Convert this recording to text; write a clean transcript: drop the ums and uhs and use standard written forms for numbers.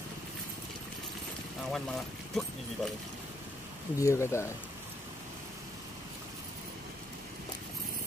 Awan malah bek iki paling. Iya kata.